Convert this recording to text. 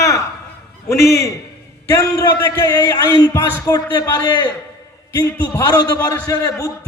উনি কেন্দ্র থেকে এই আইন পাশ করতে পারে, কিন্তু ভারতবর্ষের বুদ্ধ।